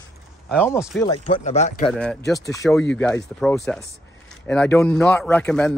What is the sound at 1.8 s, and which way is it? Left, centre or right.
A man's voice, centre.